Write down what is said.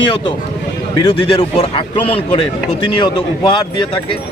নিয়ত বিরোধীদের উপর আক্রমণ করে প্রতিনিয়ত উপহার দিয়ে থাকে।